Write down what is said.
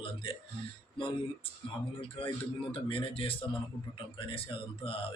అంతే. మనం మామూలుగా ఇంతకుముందు అంతా మేనేజ్ చేస్తాం అనుకుంటుంటాం కానీ అదంతా.